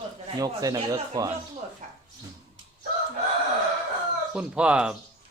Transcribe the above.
ยกใส่หน้าเอิกพ่อ ยกโลดค่ะ คุณพ่อ